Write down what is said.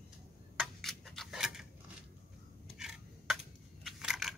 (no speech)